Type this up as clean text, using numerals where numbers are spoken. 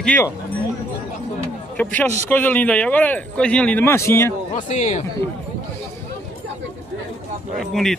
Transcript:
Aqui, ó. Deixa eu puxar essas coisas lindas aí. Agora é coisinha linda, mansinha. Mansinha. É bonito.